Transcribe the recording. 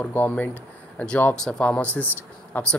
Government jobs pharmacist. आप सब।